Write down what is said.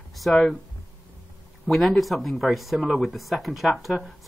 So we then did something very similar with the second chapter.